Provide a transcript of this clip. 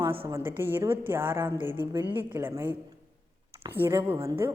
மாதம் வந்துட்டு 26ஆம் தேதி வெள்ளிக்கிழமை இரவு வந்து.